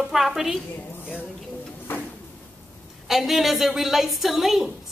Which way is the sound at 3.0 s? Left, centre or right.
Centre.